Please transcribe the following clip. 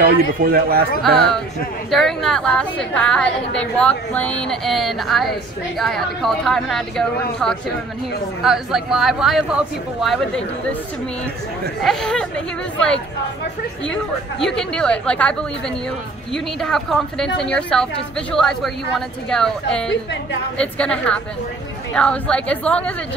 Tell you before that last at bat? During that last at bat, they walked Lane, and I had to call time, and I had to go over and talk to him, and I was like, why of all people, why would they do this to me? And he was like, you can do it. Like, I believe in you. You need to have confidence in yourself. Just visualize where you want it to go, and it's going to happen. And I was like, as long as it